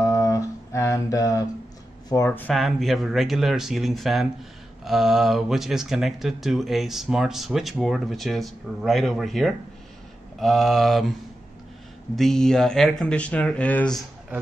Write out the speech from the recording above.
And for fan, we have a regular ceiling fan, which is connected to a smart switchboard, which is right over here. The air conditioner is